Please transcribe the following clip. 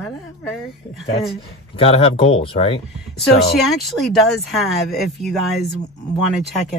Whatever. That's gotta have goals, right? So she actually does have, if you guys want to check it